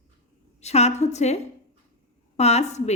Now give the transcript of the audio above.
7 হচ্ছে 5।